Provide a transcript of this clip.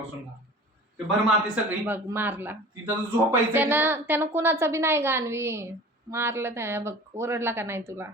ते भर माती सगळी. बघ, मारला. तिथं झोपायचं. त्यानं कुणाचा बी नाही गानवी मारलं त्या. बघ, ओरडला का नाही तुला?